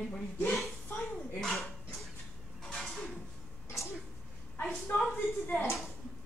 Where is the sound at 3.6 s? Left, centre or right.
Left.